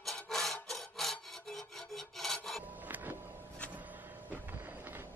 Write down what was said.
(no speech)